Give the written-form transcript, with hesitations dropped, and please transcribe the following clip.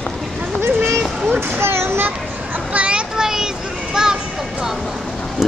У меня есть куртка, и у меня поэтому есть рубашка, папа.